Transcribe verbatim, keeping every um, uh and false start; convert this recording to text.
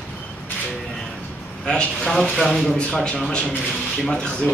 היה כמה פעמים במשחק שממש הם כמעט החזירו.